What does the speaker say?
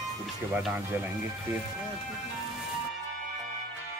फिर उसके बाद आग जलाएंगे फिर।